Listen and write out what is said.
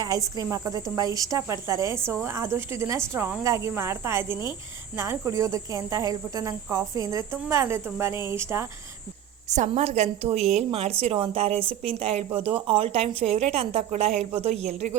Ice cream ಹಾಕಿದ್ರೆ ತುಂಬ ಇಷ್ಟಪಡ್ತಾರೆ. ಸೊ ಆದಷ್ಟು ಇದನ್ನು ಸ್ಟ್ರಾಂಗ್ ಆಗಿ ಮಾಡ್ತಾ ಇದ್ದೀನಿ ನಾನು ಕುಡಿಯೋದಕ್ಕೆ ಅಂತ ಹೇಳ್ಬಿಟ್ಟು. ನಂಗೆ ಕಾಫಿ ಅಂದರೆ ತುಂಬ ಅಂದರೆ ತುಂಬಾ ಇಷ್ಟ. ಸಮ್ಮರ್ಗಂತೂ ಹೇಳಿ ಮಾಡಿಸಿರೋ ಅಂಥ ರೆಸಿಪಿ ಅಂತ ಹೇಳ್ಬೋದು. All time favourite ಅಂತ ಕೂಡ ಹೇಳ್ಬೋದು ಎಲ್ರಿಗೂ.